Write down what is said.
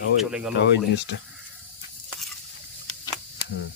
চলে গেল ওই জিনিসটা।